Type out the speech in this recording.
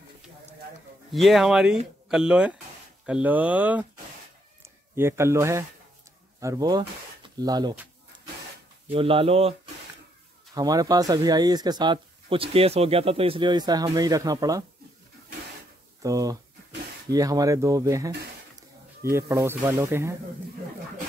ये हमारी कल्लो है, कल्लो, ये कल्लो है और वो लालो। ये लालो हमारे पास अभी आई, इसके साथ कुछ केस हो गया था तो इसलिए इसे हमें ही रखना पड़ा। तो ये हमारे दो बे हैं, ये पड़ोस वालों के हैं।